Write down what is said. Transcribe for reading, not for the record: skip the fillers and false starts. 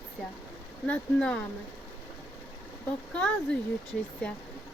Над нами, показуючися.